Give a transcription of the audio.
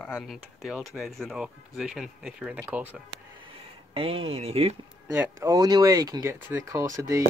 And the alternator's in an awkward position if you're in a Corsa. Anywho, yeah, only way you can get to the Corsa D.